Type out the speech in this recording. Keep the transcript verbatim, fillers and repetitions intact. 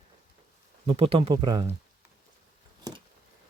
Ну, потім поправимо.